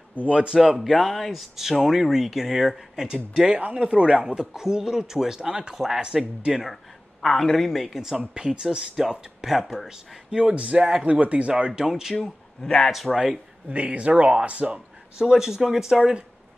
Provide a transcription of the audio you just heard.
What's up, guys? Tony Rican here, and today I'm gonna throw down with a cool little twist on a classic dinner. I'm gonna be making some pizza stuffed peppers. You know exactly what these are, don't you? That's right, these are awesome. So let's just go and get started.